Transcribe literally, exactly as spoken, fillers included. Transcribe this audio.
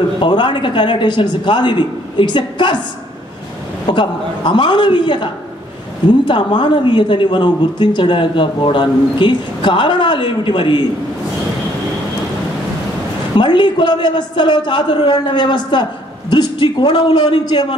పౌరాణిక కనోటేషన్స్ కాదు ఇది, it's a curse, ఒక అమానవీయత. ఇంత అమానవీయతని మనం గుర్తించలేకపోవడానికి కారణాలు ఏమిటి మరి? మళ్ళీ కుల వ్యవస్థలో చాతుర్వర్ణ వ్యవస్థ దృష్టి కోణంలో నుంచే మనం.